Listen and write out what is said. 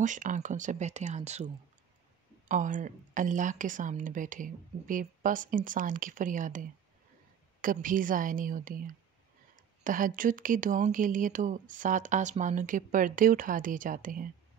खामोश आंखों से बहते आंसू और अल्लाह के सामने बैठे बेबस इंसान की फ़रियादें कभी ज़ाया नहीं होती हैं। तहज्जुद की दुआओं के लिए तो सात आसमानों के पर्दे उठा दिए जाते हैं।